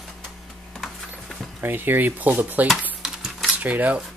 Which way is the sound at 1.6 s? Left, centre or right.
Right.